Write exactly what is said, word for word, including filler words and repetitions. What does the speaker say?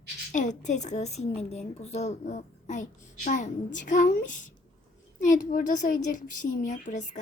Evet, tezgahı silmediğin buzdolabı, ay, banyonun içi kalmış. Evet, burada söyleyecek bir şeyim yok. Burası.